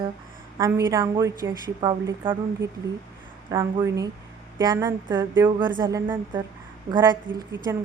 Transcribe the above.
आम्ही रांगोळीची अशी पावले काढून घेतली रांगोळीने. त्यानंतर देवघर झाल्यानंतर घरातील किचन.